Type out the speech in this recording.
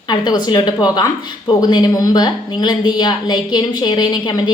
അടുത്ത ക്വസ്റ്റ്യനിലോട്ട് പോകാം. പോകുന്നതിന് മുമ്പ് നിങ്ങൾ എന്ത് ചെയ്യുക? ലൈക്ക് ചെയ്യാനും ഷെയർ ചെയ്യാനും കമൻറ്റ്.